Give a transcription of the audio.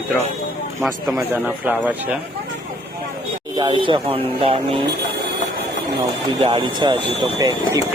મિત્રો, મસ્ત મજાના ફ્લાવર છે. ગાડી છે હોન્ડાની, નવી ગાડી છે, હજુ તો પેટી.